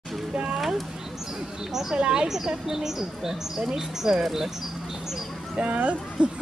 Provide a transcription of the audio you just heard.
Gell? Kannst alleine darf man nicht rauf, dann ist es gefährlich. Gell?